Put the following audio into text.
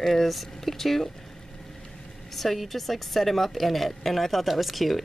Is Pikachu. So you just like set him up in it, and I thought that was cute.